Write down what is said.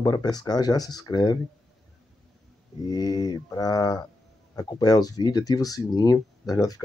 Bora Pescar, já se inscreve. E para acompanhar os vídeos, ativa o sininho das notificações.